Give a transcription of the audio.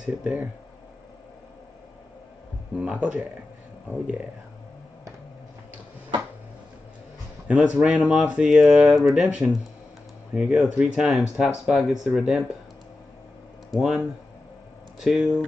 Hit there. Michael Jack. Oh, yeah. And let's random off the redemption. Here you go. 3 times. Top spot gets the redemp. 1, 2,